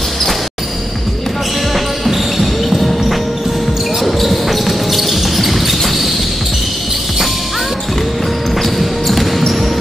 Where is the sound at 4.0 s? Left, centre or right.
Centre.